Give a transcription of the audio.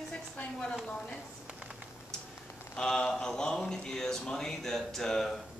Please explain what a loan is. A loan is money that